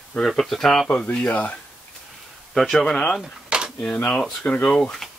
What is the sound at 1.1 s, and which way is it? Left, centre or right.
Speech, left.